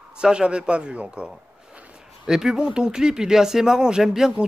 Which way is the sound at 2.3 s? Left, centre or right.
Centre.